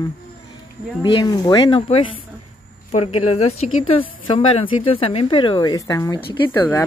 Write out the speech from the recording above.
bien bueno, pues. Porque los dos chiquitos son varoncitos también, pero están muy chiquitos, ¿verdad?